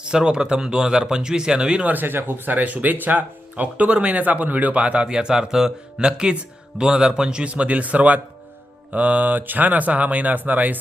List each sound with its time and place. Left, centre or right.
0.0 s speech: right
1.8 s speech: right
2.0 s speech: right
3.5 s speech: right
5.0 s speech: centre; by 10.8 s right